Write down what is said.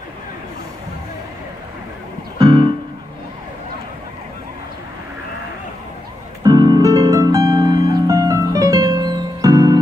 (no speech)